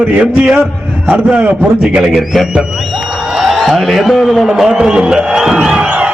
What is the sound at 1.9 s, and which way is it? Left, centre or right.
A man's voice, centre.